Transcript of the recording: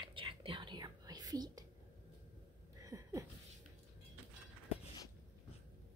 Jack down here at my feet.